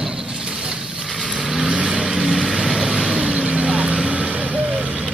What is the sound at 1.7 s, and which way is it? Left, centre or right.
Vehicle, right.